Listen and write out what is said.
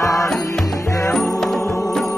Àríyẹ̀ o.